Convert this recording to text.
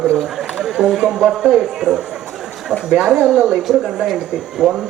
ಕುಂಕುಮ ಬಟ್ಟ ಇಟ್ರು. ಮತ್ತು ಬ್ಯಾರೆ ಅಲ್ಲಲ್ಲ, ಇಬ್ರು ಗಂಡ ಹೆಂಡತಿ. ಒಂದು.